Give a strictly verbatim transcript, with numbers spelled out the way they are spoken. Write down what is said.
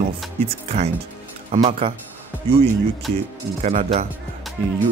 Of its kind. Amaka, you in U K, in Canada, in U.